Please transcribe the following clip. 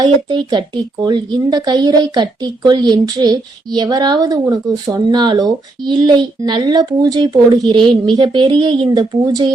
தாயத்தை கட்டிக்கொள், இந்த கயிறை கட்டிக்கொள் என்று எவராவது உனக்கு சொன்னாலோ, இல்லை நல்ல பூஜை போடுகிறேன், மிக பெரிய இந்த பூஜையை.